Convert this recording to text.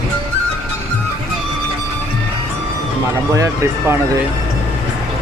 Malampuzha ട്രിപ്പാണിത്.